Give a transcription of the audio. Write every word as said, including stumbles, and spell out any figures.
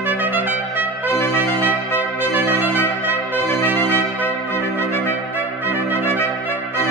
(no speech)